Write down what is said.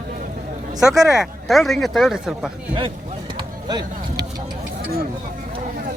ಸೌಕರ್ಯ ತಗೊಳ್ರಿ, ಹಿಂಗೆ ತಗೊಳ್ರಿ ಸ್ವಲ್ಪ.